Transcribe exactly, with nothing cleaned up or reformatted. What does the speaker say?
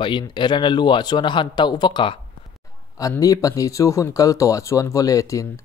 Pahin Eren-a lu ah chuan a han tauh vak a. Anni pahnih chu hun kal tawhah chuan vaw letin.